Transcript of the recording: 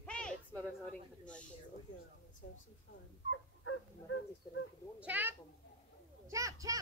Letztes Mal beim Herding hatten wir jetzt auch hier, let's have some fun. Immerhin, sie ist bei den Pylonen angekommen. Chap, chap.